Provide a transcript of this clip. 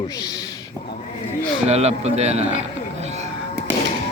Lola Pudena.